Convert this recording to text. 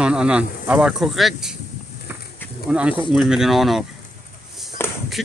Einen anderen. Aber korrekt. Und angucken muss ich mir den auch noch.